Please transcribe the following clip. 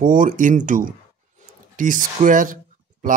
4 into t square.